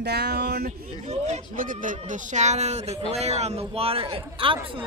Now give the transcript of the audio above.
Down. Look at the shadow, the glare on the water. It absolutely.